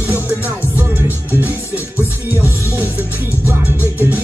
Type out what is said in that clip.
Up in Mount Vernon, peacing with CL Smooth and Pete Rock making.